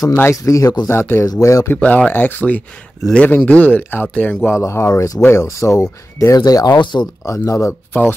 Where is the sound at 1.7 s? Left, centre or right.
Left.